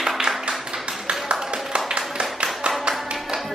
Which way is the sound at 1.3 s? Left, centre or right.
Right.